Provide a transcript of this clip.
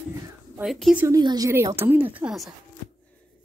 Olha aqui se eu não exagerei, olha o tamanho da casa.